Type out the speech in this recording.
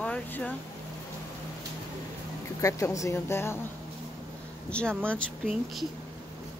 Aqui o cartãozinho dela. Diamante Pink.